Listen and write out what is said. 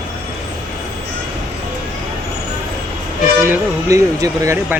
ಇಲ್ಲಿರೋದು ಹುಬ್ಳಿ ವಿಜಯಪುರ ಗಾಡಿ.